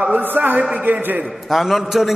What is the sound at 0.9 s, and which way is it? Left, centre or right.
Speech, right.